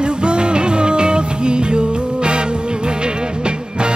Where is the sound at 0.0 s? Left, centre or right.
Right.